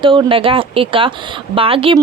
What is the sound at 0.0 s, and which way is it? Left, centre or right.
Speech, centre.